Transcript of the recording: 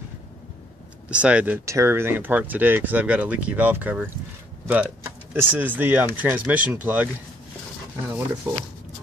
Decided to tear everything apart today because I've got a leaky valve cover. But this is the transmission plug. Wonderful.